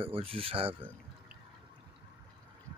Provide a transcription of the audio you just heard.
What just happened?